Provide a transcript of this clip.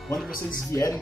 Onde vocês vierem.